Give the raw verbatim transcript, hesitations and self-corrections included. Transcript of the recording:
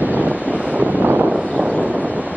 (no speech)